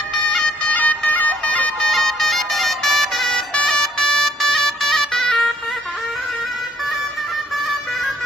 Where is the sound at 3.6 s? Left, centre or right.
Centre.